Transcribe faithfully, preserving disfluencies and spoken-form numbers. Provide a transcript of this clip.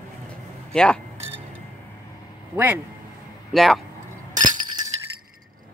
Yeah. When? Now.